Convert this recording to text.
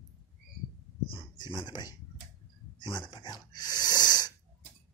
Se manda para aí. Se manda para aquela.